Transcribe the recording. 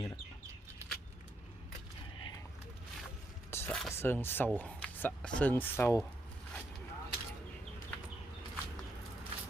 นี่แหละ ฉะเชิงเทราฉะเชิงเทรา